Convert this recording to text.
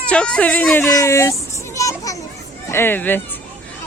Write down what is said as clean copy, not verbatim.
Çok seviniriz. Şuraya tanıtacağım. Evet.